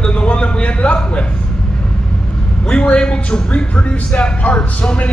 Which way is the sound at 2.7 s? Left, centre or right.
Left.